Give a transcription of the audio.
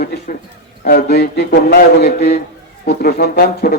দুইটি কন্যা এবং একটি পুত্র সন্তান। ছোট।